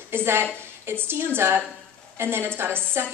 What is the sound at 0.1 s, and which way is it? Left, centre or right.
A woman's voice, right.